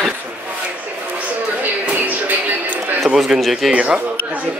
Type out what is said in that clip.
ته به اوس ګنجی کېږې، ښه؟